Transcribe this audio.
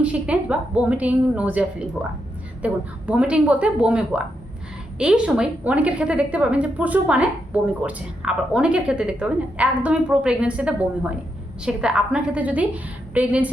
Sickness বা vomiting, নোজিয়া feeling হওয়া। দেখুন, ভমিটিং বলতে বমি হওয়া। এই সময় অনেকের ক্ষেত্রে দেখতে পাবেন যে প্রচুর পরিমাণে বমি করছে, আবার অনেকের ক্ষেত্রে দেখতে পাবেন একদমই পুরো প্রেগনেন্সিতে বমি হয়নি। সেক্ষেত্রে আপনার ক্ষেত্রে যদি প্রেগনেন্সি